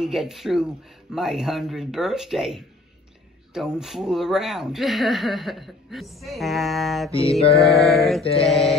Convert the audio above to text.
Get through my 100th birthday. Don't fool around. Happy birthday.